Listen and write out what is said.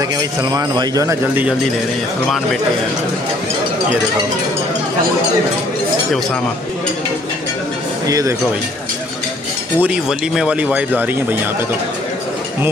देखें भाई सलमान भाई जो है ना जल्दी जल्दी ले रहे हैं, सलमान बेटे हैं। ये देखो ये उसामा, ये देखो भाई पूरी वलीमे वाली वाइब्स आ रही हैं भाई यहाँ पे तो।